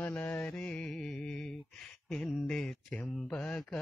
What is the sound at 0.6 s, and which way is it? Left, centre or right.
Mantra, centre.